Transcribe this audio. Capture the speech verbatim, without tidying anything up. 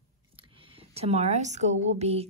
Tomorrow school will be